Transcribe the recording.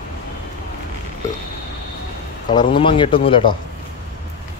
കളറൊന്നും മങ്ങിയിട്ടൊന്നുമില്ല കേട്ടോ.